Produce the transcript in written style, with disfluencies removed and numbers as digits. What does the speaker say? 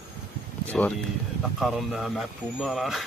يعني لا قارناها مع بوما راه.